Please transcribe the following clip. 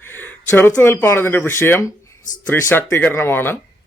ചെറുത്തുനിൽപ്പാണ് ഇതിന്റെ വിഷയം. സ്ത്രീ ശാക്തീകരണമാണ്.